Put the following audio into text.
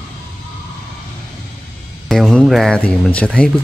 Theo hướng ra thì mình sẽ thấy bức.